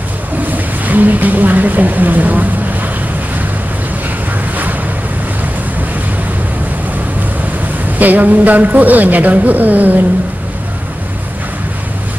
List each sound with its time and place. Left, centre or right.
0.5 s speech: right
8.0 s a woman's voice: right